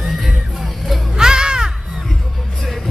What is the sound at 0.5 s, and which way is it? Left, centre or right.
Music, centre.